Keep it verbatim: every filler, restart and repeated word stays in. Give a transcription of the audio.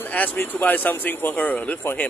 Ask me to buy something for her หรือ for him.